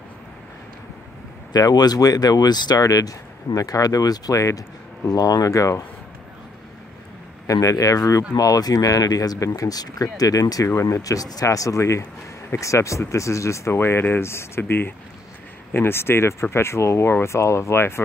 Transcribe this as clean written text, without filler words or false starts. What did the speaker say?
That was started, and the card that was played long ago, and that all of humanity has been conscripted into, and that just tacitly accepts that this is just the way it is to be in a state of perpetual war with all of life.